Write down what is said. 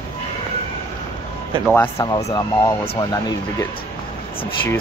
I think the last time I was in a mall was when I needed to get some shoes.